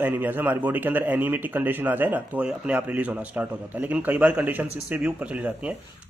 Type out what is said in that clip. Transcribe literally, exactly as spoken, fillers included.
Anaemia से हमारी body के अंदर एनीमिटिक कंडीशन आ जाए ना, तो अपने आप रिलीज होना स्टार्ट हो जाता है। लेकिन कई बार कंडीशन इससे भी ऊपर चली जाती हैं।